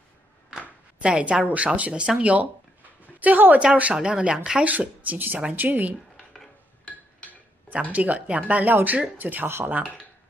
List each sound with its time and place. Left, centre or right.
1.0 s a woman's voice: centre
6.3 s dishes: centre
7.9 s speech: right